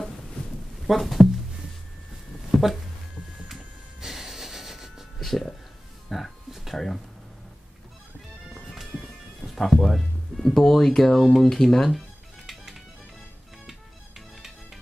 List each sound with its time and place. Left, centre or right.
0.8 s a sound: centre
2.5 s a sound: centre
4.0 s music: centre
5.2 s music: centre
6.1 s a sound: centre
8.6 s bagpipes: centre
9.4 s music: centre
9.8 s speech: centre
12.5 s music: centre
13.7 s music: centre